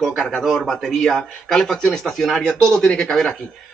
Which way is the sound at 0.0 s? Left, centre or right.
Centre.